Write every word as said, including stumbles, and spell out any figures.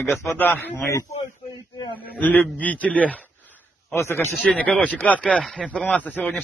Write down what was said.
Господа, мои любители острых ощущений. Короче, краткая информация сегодня.